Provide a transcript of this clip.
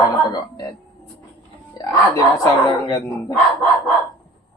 Ano pagawa? Ayan. Yan, di ba? Sobrang ganda.